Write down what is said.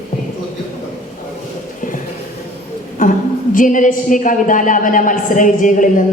ജിനരശ്മി കവിതാലാപന മത്സര വിജയികളിൽ നിന്ന്.